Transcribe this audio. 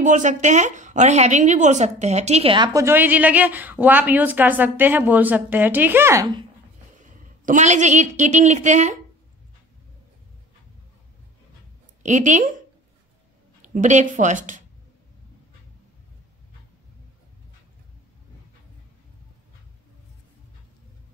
बोल सकते हैं और हैविंग भी बोल सकते हैं, ठीक है। आपको जो इजी लगे वो आप यूज कर सकते हैं, बोल सकते हैं, ठीक है। तो मान लीजिए ईटिंग लिखते हैं, ईटिंग ब्रेकफास्ट।